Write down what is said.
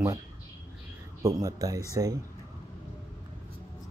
Bột mạch tài xế.